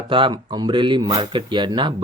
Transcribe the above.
હતા અમરેલી માર્કેટ યાર્ડના.